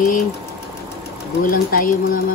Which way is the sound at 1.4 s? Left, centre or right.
Left.